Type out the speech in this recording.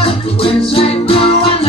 The winds they blew and